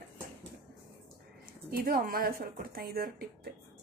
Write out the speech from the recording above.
இது அம்மா தான் சொல்லி கொடுத்தேன். இது ஒரு டிப்பு.